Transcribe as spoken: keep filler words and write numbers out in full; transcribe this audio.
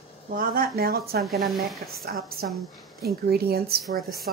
While that melts, I'm gonna mix up some ingredients for the sauce.